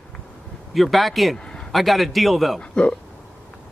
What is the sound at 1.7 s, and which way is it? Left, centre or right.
Speech, centre.